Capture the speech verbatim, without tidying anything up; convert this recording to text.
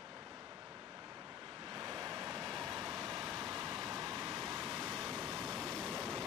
(no speech)